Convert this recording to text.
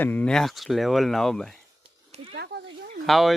Next level ના હો ભાઈ. ખાવો.